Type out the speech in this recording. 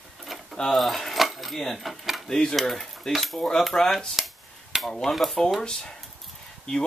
Again, these four uprights are 1x4s. You